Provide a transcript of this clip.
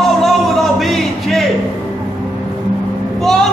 Law law law bî çê. Bon.